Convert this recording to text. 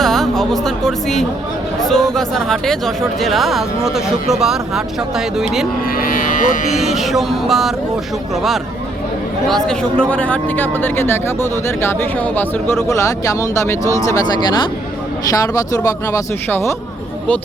অবস্থান করছি চৌগাছার হাটে, যশোর জেলা। আজ মূলত শুক্রবার, হাট সপ্তাহে 2 দিন, প্রতি সোমবার ও শুক্রবার। তো আজকে শুক্রবারের হাট থেকে আপনাদেরকে দেখাবো দুধের গাভী সহ বাছুর গরুগুলা কেমন দামে চলছে বেচা কেনা, ষাঁড় বাছুর বকনা বাছুর সহ।